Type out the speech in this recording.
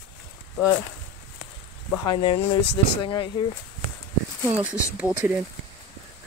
But behind there, and then there's this thing right here. I don't know if this is bolted in.